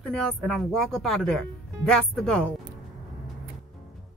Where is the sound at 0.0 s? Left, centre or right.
Centre.